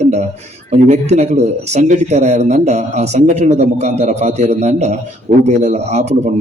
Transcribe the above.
ಒಂಜಿ ವ್ಯಕ್ತಿನಕಲು ಸಂಘಟಿತರ ಇರಂದಂಡ, ಆ ಸಂಘಟನೆದ ಮುಖಾಂತರ ಪಾತೆರಂದಂಡ ಓ ಬೇಲೆಲ ಆಪುನು.